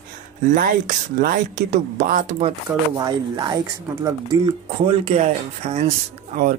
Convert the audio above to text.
Likes, like की तो बात मत करो भाई, लाइक्स मतलब दिल खोल के फैंस और।